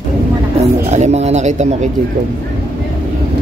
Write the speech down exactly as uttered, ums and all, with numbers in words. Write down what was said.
Ano, ano yung mga nakita mo kay Jacob?